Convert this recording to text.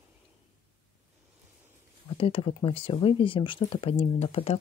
Вот это вот мы все вывезем, что-то поднимем на подоконник.